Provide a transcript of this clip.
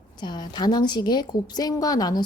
자, 단항식의 곱셈과 나눗셈.